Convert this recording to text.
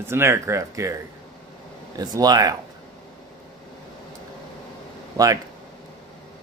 It's an aircraft carrier. It's loud. Like,